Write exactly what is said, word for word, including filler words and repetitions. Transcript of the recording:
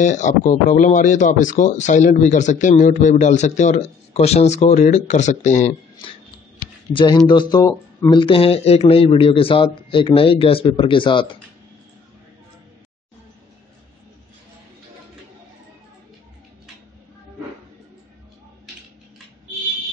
आपको प्रॉब्लम आ रही है तो आप इसको साइलेंट भी कर सकते हैं, म्यूट पे भी डाल सकते हैं और क्वेश्चंस को रीड कर सकते हैं। जय हिंद दोस्तों, मिलते हैं एक नई वीडियो के साथ, एक नए गैस पेपर के साथ।